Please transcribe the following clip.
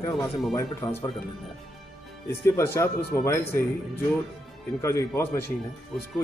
और वहाँ से मोबाइल पर ट्रांसफ़र कर लेता है। इसके पश्चात उस मोबाइल से ही जो इनका जो ईपॉस मशीन है उसको।